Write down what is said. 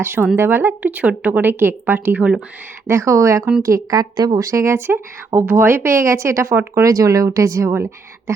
আর সন্ধেবেলা একটু ছোট্ট করে কেক পার্টি হলো। দেখো ও এখন কেক কাটতে বসে গেছে, ও ভয় পেয়ে গেছে এটা ফট করে জ্বলে উঠেছে বলে।